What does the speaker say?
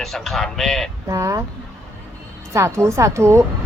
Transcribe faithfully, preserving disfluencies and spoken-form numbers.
สังขารแม่ นะ สาธุสาธุ